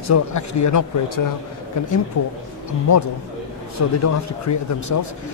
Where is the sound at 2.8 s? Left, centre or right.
Left.